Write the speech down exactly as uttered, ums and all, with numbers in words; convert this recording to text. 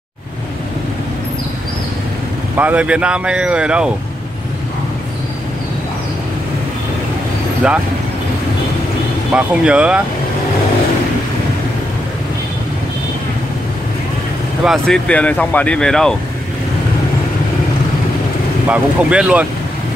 Bà người Việt Nam hay người đâu? Dạ. Bà không nhớ á? Thế bà xin tiền này xong bà đi về đâu? Bà cũng không biết luôn.